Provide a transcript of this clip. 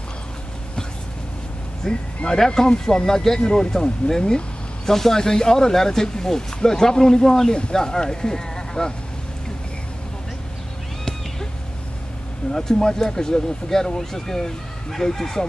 See? Now that comes from not getting it all the time. You know what I mean? Sometimes when you out, let her take the ball. Look, drop it on the ground there. Yeah, all right, cool. Yeah. Not too much there, because she's gonna forget it. She's gonna go to some.